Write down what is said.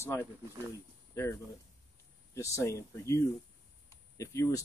Sniper who's really there, but just saying, for you, if you was